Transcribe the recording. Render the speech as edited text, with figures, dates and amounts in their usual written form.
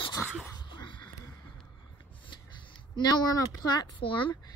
Now we're on a platform.